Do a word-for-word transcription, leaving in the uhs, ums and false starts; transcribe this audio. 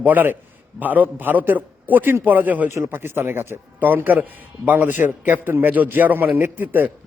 বর্ডারে ভারত ভারতের কঠিন পরাজয় হয়েছিল পাকিস্তানের কাছে। তখনকার বাংলাদেশের ক্যাপ্টেন মেজর জিয়াউর রহমানের নেতৃত্বে।